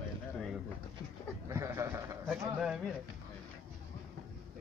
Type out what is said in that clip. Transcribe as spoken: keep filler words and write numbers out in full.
Para que no me mire.